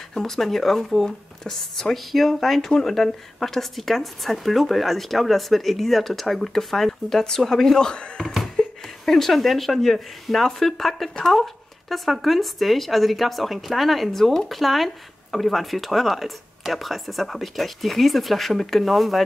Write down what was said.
Da muss man hier irgendwo das Zeug hier reintun und dann macht das die ganze Zeit Blubbel. Also ich glaube, das wird Elisa total gut gefallen. Und dazu habe ich noch, wenn schon, denn schon hier Nachfüllpack gekauft. Das war günstig. Also die gab es auch in kleiner, in so klein. Aber die waren viel teurer als der Preis. Deshalb habe ich gleich die Riesenflasche mitgenommen, weil